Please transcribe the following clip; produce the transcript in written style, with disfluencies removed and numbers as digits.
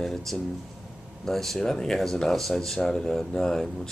And it's in nice shape. I think it has an outside shot at a 9, which